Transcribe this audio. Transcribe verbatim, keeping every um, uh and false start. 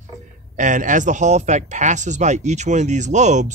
And as the Hall effect passes by each one of these lobes,